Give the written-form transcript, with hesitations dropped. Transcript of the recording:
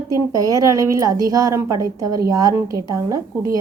பெயரளவில் அதிகாரம் படைத்தவர் யாருன்னு கேட்டாங்கன்னா.